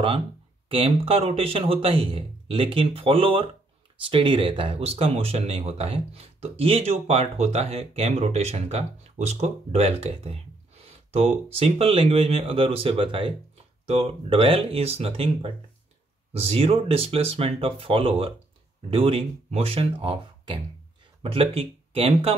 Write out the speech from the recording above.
दौरान कैम का रोटेशन होता ही है, लेकिन फॉलोअर स्टेडी रहता है, उसका मोशन नहीं होता है। तो ये जो पार्ट होता है कैम रोटेशन का, उसको ड्वेल कहते हैं। तो सिंपल लैंग्वेज में अगर उसे बताए तो dwell is nothing but zero displacement of follower during motion of cam. मतलब कि कैम का